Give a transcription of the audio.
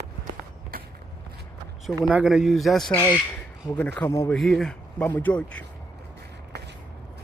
So we're not gonna use that side. We're gonna come over here. Vamos, George.